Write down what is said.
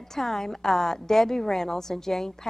Time, Debbie Reynolds and Jane